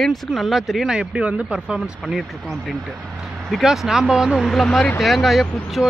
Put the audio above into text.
கிளைண்ட்ஸுக்கு நல்லா தெரியும் நான் எப்படி வந்து பர்ஃபார்மன்ஸ் பண்ணிகிட்ருக்கோம் அப்படின்ட்டு. Because நாம் வந்து உங்களை மாதிரி தேங்காயோ குச்சோ.